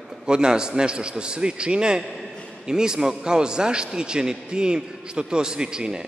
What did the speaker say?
Kod nas nešto što svi čine i mi smo kao zaštićeni tim što to svi čine.